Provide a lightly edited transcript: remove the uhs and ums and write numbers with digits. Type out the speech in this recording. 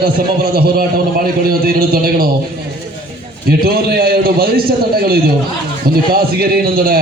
ಸಮಬಲದ ಹೋರಾಟವನ್ನು ಮಾಡಿಕೊಳ್ಳುವಂತೆ ಎರಡು ತಂಡಗಳು. ಈ ಟೂರ್ನಿಯ ಎರಡು ಬಲಿಷ್ಠ ತಂಡಗಳು ಇದು. ಒಂದು ಕಾಸಿಗೆರೆ, ಇನ್ನೊಂದೆಡೆ.